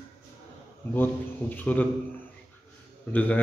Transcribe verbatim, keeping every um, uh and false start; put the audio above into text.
बहुत खूबसूरत डिज़ाइन।